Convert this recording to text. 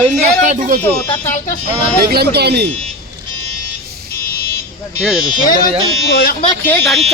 রাস্তায় ঢুকেছো, দেখলাম তো আমি। ঠিক আছে, একটু সাবধানে যান। পুরো এরকম খেয়ে গাড়ি।